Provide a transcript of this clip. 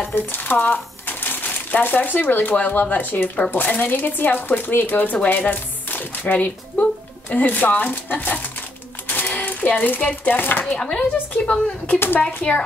At the top, that's actually really cool. I love that shade of purple. And then you can see how quickly it goes away. That's ready. Boop. It's gone. Yeah, these guys definitely, I'm going to just keep them back here.